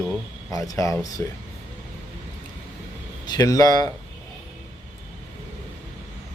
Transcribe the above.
પાછા આવશે. છેલ્લા